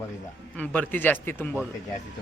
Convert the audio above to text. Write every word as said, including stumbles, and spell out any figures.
ಇಲ್ಲ. ಹ್ಮ್, ಬರ್ತಿ ಜಾಸ್ತಿ ತುಂಬೋದು. ಜಾಸ್ತಿ.